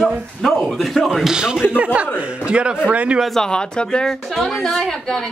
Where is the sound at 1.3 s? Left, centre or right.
Centre.